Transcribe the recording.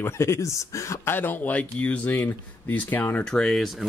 Anyways, I don't like using these counter trays.